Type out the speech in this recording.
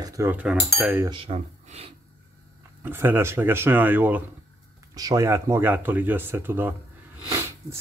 Megtöltve, mert teljesen felesleges, olyan jól saját magától így össze tud a